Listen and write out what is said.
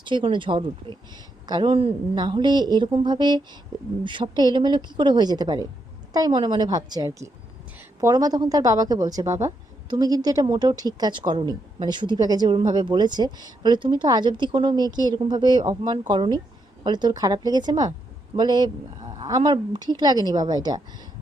নিশ্চয়ই কোনো ঝড় উঠবে, কারণ না হলে এরকমভাবে সবটা এলোমেলো কী করে হয়ে যেতে পারে, তাই মনে মনে ভাবছে আর কি। পরমা তখন তার বাবাকে বলছে, বাবা তুমি কিন্তু এটা মোটেও ঠিক কাজ করোনি। মানে সুদীপাকে যে ওরমভাবে বলেছে, বলে তুমি তো আজ অব্দি কোনো মেয়েকে এরকমভাবে অপমান করোনি। বলে তোর খারাপ লেগেছে মা? বলে আমার ঠিক লাগেনি বাবা এটা।